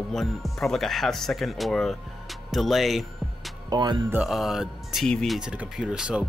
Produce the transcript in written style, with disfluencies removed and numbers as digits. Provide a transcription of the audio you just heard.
Probably like a half second or a delay on the TV to the computer. So